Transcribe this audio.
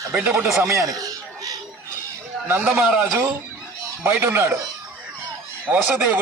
బిడ్డ పుట్టిన సమయానికి నందమహారాజు బయట ఉన్నాడు. వసుదేవుడు.